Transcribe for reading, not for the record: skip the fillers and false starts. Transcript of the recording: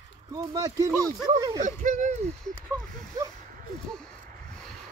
کمک کنی، کمک کنی.